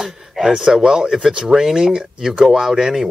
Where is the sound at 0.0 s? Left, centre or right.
Centre.